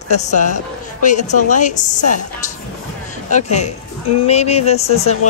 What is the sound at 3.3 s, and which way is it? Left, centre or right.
Speech, centre.